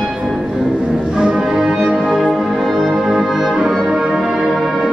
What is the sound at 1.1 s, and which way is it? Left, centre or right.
Music, right.